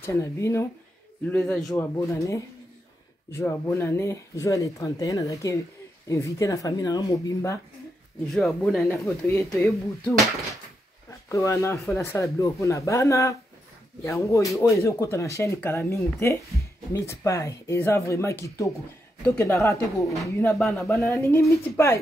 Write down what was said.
Na bino lelo eza jour ya bonne année, jour ya bonne année, jour ya le 31. Nazalaki invité na famille nanga mobimba, jour ya bonne année. Po toye butu. Après wana fo nasala biloko mpona bana. Yango oyo ezokɔta na chaîne kala mingi te. Meat pie eza vraiment kitoko. Tokendaka te kobina bana, bana nalingi meat pie.